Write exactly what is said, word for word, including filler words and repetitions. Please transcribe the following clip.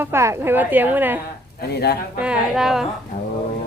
ฝากให้บ่เตียงมื้อน่ะ อันนี้นะ อ่าได้ว่ะ เอา